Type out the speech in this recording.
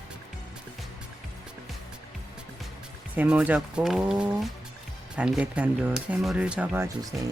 세모 접고 반대편도 세모를 접어주세요.